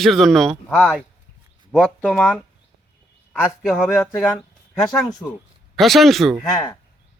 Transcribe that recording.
কিসের জন্য? ভাই বর্তমান আজকে হবে হচ্ছে গান fashion show. Fashion show? হ্যাঁ।